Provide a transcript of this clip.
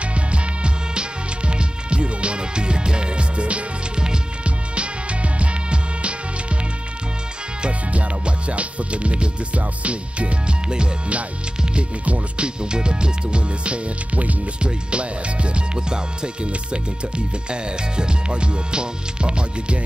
You don't wanna be a gangster. Plus you gotta watch out for the niggas that's out sneaking late at night, hitting corners, creeping with a pistol in his hand, waiting to straight blast you without taking a second to even ask you, are you a punk or are you gangster?